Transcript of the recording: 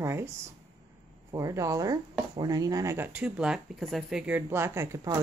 Price for $1, $4.99. I got two black because I figured black I could probably